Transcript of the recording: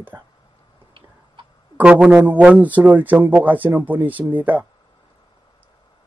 그분은 원수를 정복하시는 분이십니다.